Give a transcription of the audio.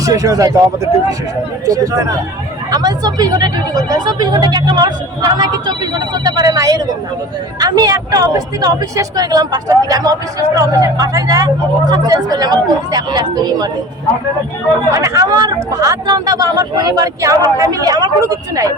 শেষ হয়ে যায় তো আমাদের ডিউটি শেষ হয় না, 24 ঘন্টা। আমাদের 24 ঘন্টা ডিউটি করতে হয়। 24 ঘন্টা কি একটা মানুষ টানা কি 24 ঘন্টা চলতে পারে না? এরকম না। আমি একটা অফিস থেকে অফিস শেষ করে গেলাম 5টার দিকে। আমি অফিস শেষ করে অফিসের বাসায় যায় সব চেঞ্জ করলাম, আমার ফোন দিচ্ছে এখন আসতে হবে ইমার্জেন্সি। মানে আমার ভাত রান্না বা আমার পরিবার কি আমার ফ্যামিলি আমার কোনো কিছু নাই।